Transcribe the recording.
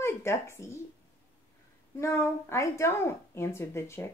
What ducks eat." "No, I don't," answered the chick.